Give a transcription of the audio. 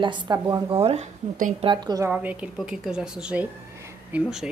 Tá bom agora. Não tem prato que eu já lavei aquele pouquinho que eu já sujei. Nem mostrei.